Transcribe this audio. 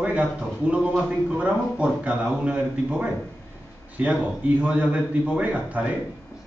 B, gasto 1,5 gramos por cada una del tipo B. Si hago I joyas del tipo B, gastaré